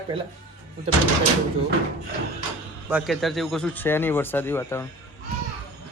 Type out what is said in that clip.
પહેલાં હું તમને બતાવી દઉં છું. બાકી અત્યારે તો એવું કશું છે નહીં વરસાદી વાતાવરણ.